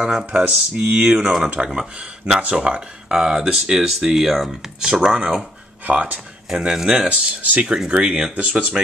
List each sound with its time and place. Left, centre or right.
0.0 s speech: centre
0.3 s speech: right
1.1 s speech: centre
5.9 s speech: right
6.6 s speech: centre
7.1 s speech: right